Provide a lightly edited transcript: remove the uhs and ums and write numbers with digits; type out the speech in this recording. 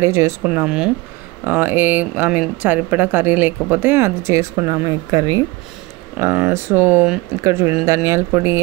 చేసుకున్నాము. I mean సరిపడా curry లేకపోతే అది చేసుకున్నాము, egg curry. So ఇక్కడ చూడండి, ధనియాల పొడి.